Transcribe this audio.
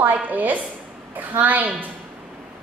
Polite is kind.